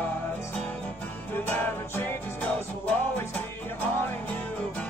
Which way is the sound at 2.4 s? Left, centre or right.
Left.